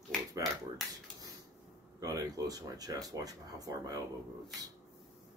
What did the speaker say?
Well, it's backwards. Gone in close to my chest. Watch how far my elbow moves.